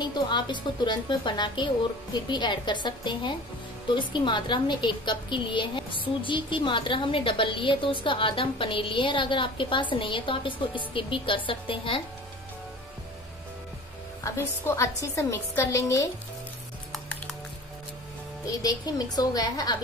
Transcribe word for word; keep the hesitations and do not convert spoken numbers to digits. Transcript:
नहीं तो आप इसको तुरंत में बना के और फिर भी ऐड कर सकते हैं। तो इसकी मात्रा हमने एक कप की लिए है। सूजी की मात्रा हमने डबल ली है तो उसका आधा हम पनीर लिए है, और अगर आपके पास नहीं है तो आप इसको स्किप भी कर सकते हैं। अब इसको अच्छे से मिक्स कर लेंगे। तो ये देखिए मिक्स हो गया है। अब।